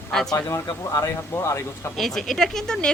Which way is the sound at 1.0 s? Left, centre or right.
Left.